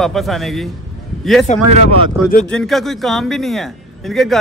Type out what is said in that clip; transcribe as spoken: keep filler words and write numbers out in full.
वापस आने की। ये समझ रहा बात को, जो जिनका कोई काम भी नहीं है, इनके।